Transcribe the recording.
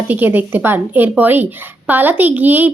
হাতিকে দেখতে পান। এরপরই পালাতে গিয়েই।